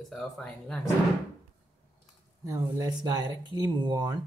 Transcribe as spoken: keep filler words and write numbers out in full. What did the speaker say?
This is our final answer. Now let's directly move on.